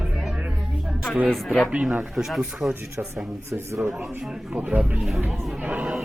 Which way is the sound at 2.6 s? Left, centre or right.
Right.